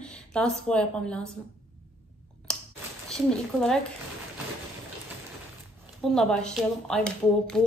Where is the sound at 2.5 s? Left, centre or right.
Centre.